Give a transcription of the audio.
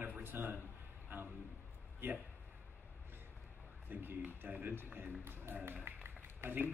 Of return. Yeah. Thank you, David. And I think